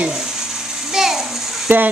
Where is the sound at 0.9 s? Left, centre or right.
Centre.